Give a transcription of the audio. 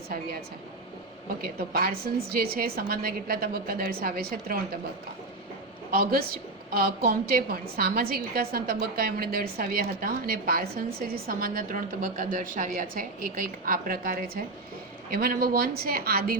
દર્શાવ્યા છે. ઓકે, તો પાર્સન્સ જે છે સમાજના કેટલા તબક્કા દર્શાવે છે? ત્રણ તબક્કા. ઓગસ્ટ કોમ્ટે પણ સામાજિક વિકાસના તબક્કા એમણે દર્શાવ્યા હતા અને પાર્સન્સે જે સમાજના ત્રણ તબક્કા દર્શાવ્યા છે એ કંઈક આ પ્રકારે છે. એમાં નંબર 1 છે આદિ.